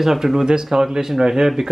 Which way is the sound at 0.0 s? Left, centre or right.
Centre.